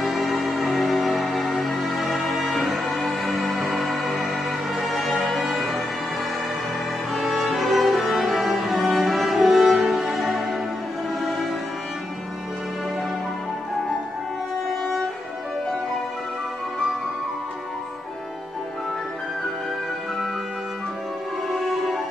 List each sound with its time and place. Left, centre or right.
0.0 s music: centre
7.1 s music: centre
21.5 s music: centre